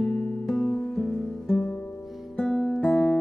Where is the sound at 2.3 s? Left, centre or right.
Centre.